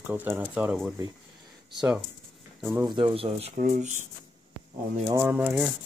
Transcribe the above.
Difficult than I thought it would be. So, remove those screws on the arm right here.